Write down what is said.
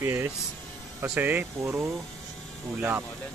Kasi puro ulap.